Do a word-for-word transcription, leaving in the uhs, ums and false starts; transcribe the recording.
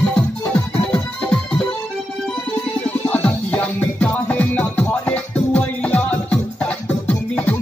रतिया में काहे ना घरे तू अइला, छुट्टा तू घूमी।